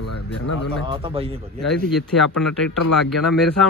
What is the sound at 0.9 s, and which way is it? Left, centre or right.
Speech, centre.